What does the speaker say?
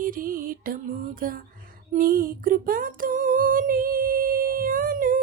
కిరీటముగా నీ కృపతో నీ.